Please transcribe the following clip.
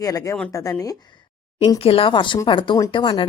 ఇలాగే ఉంటుందని. ఇంక ఇలా వర్షం పడుతూ ఉంటే 1.